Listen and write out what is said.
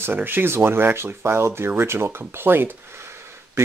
Center. She's the one who actually filed the original complaint.